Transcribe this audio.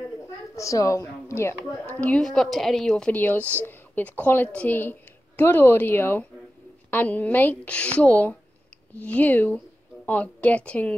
So yeah, you've got to edit your videos with quality, good audio, and make sure you are getting